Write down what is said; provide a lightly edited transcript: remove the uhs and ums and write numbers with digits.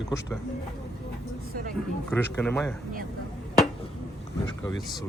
Коштує? 40. Кришки немає? Нет. Кришка відсутня.